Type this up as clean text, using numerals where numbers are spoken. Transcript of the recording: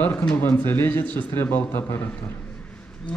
Că nu vă înțelegeți și îți trebuie altă aparatură.